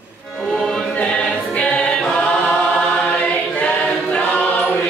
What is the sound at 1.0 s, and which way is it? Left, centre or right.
Choir, centre.